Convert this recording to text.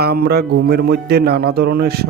আমরা ঘুমের মধ্যে নানা ধরনের।